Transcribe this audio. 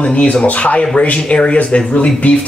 The knees on those high abrasion areas, they've really beefed